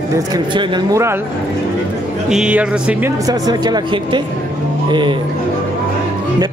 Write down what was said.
Descripción en el mural y el recibimiento que se hace aquí a la gente, me